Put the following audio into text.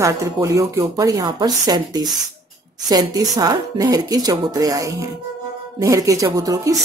त्रिपोलियों के ऊपर यहाँ पर 37 हार नहर के चबूतरे आए हैं। नहर के चबूतरों की